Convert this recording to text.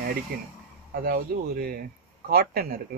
அடிக்கணும். அதாவது ஒரு காட்டன் இருக்குல்ல.